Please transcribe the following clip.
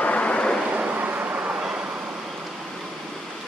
(no speech)